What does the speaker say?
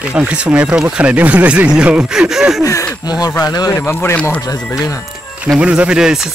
ओंख्रि संनायफ्रावबो खानायदों मोनबाय जोंनियाव। महरफ्रानो ओरैबा बरिया महर जाजोब्बाय जोंहा। नोंबो नुजाफैदो एसे।